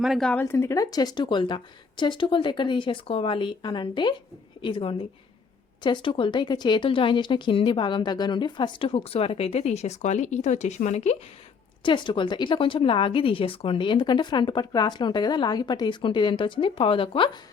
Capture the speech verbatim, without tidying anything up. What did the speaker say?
మనకు కావాల్సింది ఇక్కడ చెస్ట్ కొలత. చెస్ట్ కొలత ఎక్కడ తీసేసుకోవాలి అని అంటే ఇదిగోండి చెస్ట్ కొలత ఇక చేతులు జాయిన్ చేసిన కింది భాగం దగ్గర నుండి ఫస్ట్ హుక్స్ వరకు అయితే తీసేసుకోవాలి. ఇది వచ్చేసి మనకి చెస్ట్ కొలత. ఇట్లా కొంచెం లాగి తీసేసుకోండి, ఎందుకంటే ఫ్రంట్ పార్ట్ క్రాస్లో ఉంటాయి కదా, లాగి పట్టి తీసుకుంటే ఇది ఎంత వచ్చింది, పావు తక్కువ.